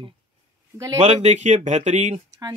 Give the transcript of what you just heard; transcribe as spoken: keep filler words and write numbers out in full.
गले वर्क देखिए बेहतरीन। हाँ।